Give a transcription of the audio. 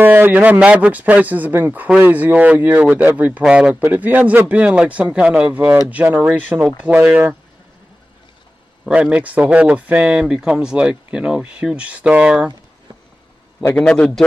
You know, Mavericks prices have been crazy all year with every product. But if he ends up being like some kind of generational player, right, makes the Hall of Fame, becomes like, you know, huge star, like another